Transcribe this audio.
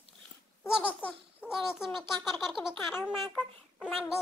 ये देखिए मैं क्या कर करके दिखा रहा हूँ माँ को। माँ।